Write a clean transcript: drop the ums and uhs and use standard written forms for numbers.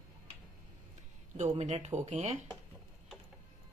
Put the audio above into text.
2 minute हो गए हैं।